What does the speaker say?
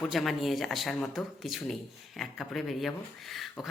জামা নিয়ে আসার মতো কিছু নেই, এক কাপড়ে বেরিয়ে যাবো। ওখানে।